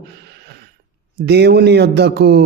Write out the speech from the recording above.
దేవుని యొద్దకు.